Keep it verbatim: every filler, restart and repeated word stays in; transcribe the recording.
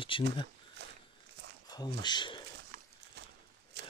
İçinde kalmış.